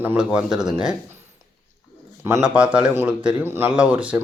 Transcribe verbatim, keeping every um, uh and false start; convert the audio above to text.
நம்மளுக்கு வந்துடுதுங்க. மண்ணை பார்த்தாலே உங்களுக்கு தெரியும், நல்ல ஒரு செம்.